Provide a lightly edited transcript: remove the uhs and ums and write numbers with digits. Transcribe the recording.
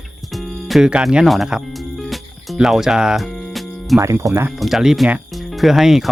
คือการแงะหน่อนะครับ เราจะ หมายถึงผมนะ ผมจะรีบแงะเพื่อให้เขา